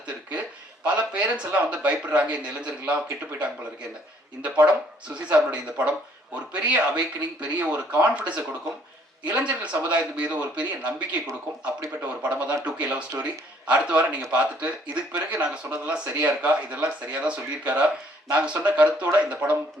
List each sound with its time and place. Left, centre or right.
0.9 s a man's voice: centre
4.6 s a man's voice: centre